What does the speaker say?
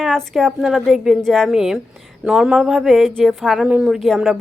আজকে আপনারা দেখবেন যে আমি নর্মালভাবে যে ফার্মের মুরগি আমরা